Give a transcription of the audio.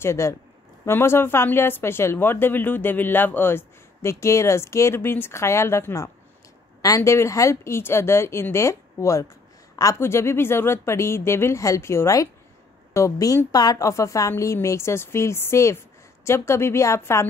Other. Members of a family are special. What they will do, they will love us, they care us. Care means ख्याल रखना, and they will help each other in their work. आपको जब भी ज़रूरत पड़ी, they will help you, right? तो being part of a family makes us feel safe. जब कभी भी आप फैमिली